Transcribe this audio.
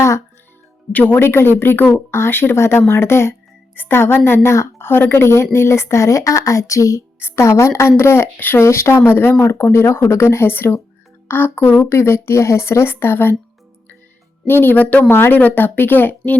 ಜೋಡಿಗಳಿಬ್ರಿಗೂ ಆಶೀರ್ವಾದ ಮಾಡದೆ ಸ್ತವನನ್ನ ಹೊರಗಡೆಯೇ ನಿಲ್ಲಿಸ್ತಾರೆ ಆ ಅಜ್ಜಿ. ಸ್ತವನ್ ಅಂದ್ರೆ ಶ್ರೇಷ್ಠ ಮದುವೆ ಮಾಡ್ಕೊಂಡಿರೋ ಹುಡುಗನ ಹೆಸರು. ಆ ಕುರೂಪಿ ವ್ಯಕ್ತಿಯ ಹೆಸರೇ ಸ್ತವನ್. ನೀನು ಇವತ್ತು ಮಾಡಿರೋ ತಪ್ಪಿಗೆ ನೀನು.